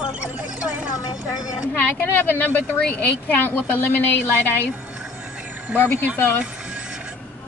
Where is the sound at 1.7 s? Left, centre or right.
Left.